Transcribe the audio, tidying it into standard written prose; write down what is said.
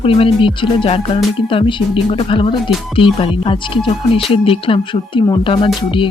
পরিমাণে ভিড় ছিল, যার কারণে কিন্তু আমি শিবলিঙ্গটা ভালো মতো দেখতেই পারিনি। আজকে যখন এসে দেখলাম, সত্যি মনটা আমার জুড়িয়ে।